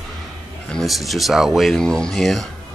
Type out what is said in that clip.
And this is just our waiting room here.